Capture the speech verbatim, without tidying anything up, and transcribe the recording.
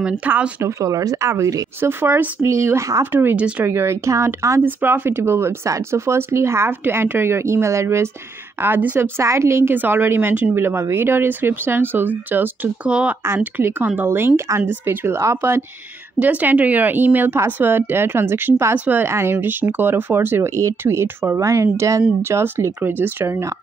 Thousands of dollars every day. So firstly, you have to register your account on this profitable website. So firstly, you have to enter your email address. Uh, this website link is already mentioned below my video description. So just to go and click on the link and this page will open. Just enter your email password, uh, transaction password and invitation code of four zero eight three eight four one, and then just click register now.